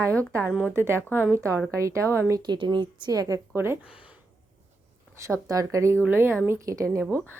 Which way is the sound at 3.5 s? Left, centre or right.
Right.